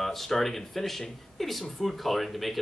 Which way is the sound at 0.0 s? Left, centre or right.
Centre.